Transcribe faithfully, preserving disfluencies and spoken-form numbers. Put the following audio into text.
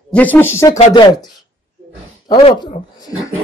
Geçmiş ise kaderdir. Tamam mı?